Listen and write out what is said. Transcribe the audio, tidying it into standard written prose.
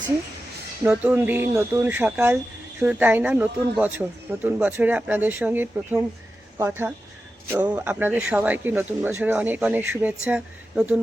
নতুন দিন, নতুন সকাল, শুধু তাই না, নতুন বছর, নতুন বছরে আপনাদের সঙ্গে প্রথম কথা। তো আপনাদের সবাইকে নতুন বছরে অনেক অনেক শুভেচ্ছা। নতুন।